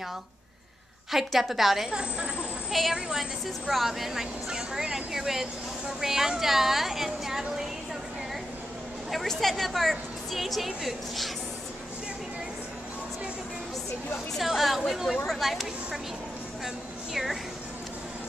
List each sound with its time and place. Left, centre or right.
1.1 s speech: centre
1.9 s a woman's voice: centre
2.7 s speech: centre
9.1 s speech: centre
14.3 s a woman's voice: centre